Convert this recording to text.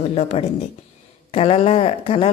పడింది. కలలో.